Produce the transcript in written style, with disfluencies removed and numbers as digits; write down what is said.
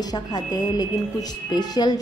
हमेशा खाते हैं, लेकिन कुछ स्पेशल।